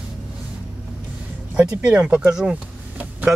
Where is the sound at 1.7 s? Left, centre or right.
Centre.